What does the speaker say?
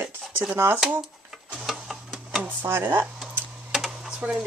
To the nozzle and slide it up. So we're going to